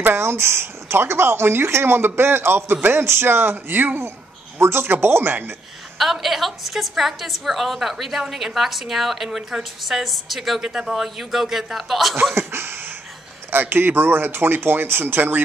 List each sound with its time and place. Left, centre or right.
0.1 s speech: right
4.6 s speech: right
5.9 s a woman's voice: centre
12.4 s a sound: right
13.5 s speech: right